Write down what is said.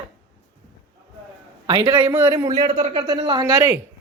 അതിന്റെ കൈമ കയറി മുള്ളി എടുത്തിറക്കാൻ തന്നെയുള്ള അഹങ്കാരേ.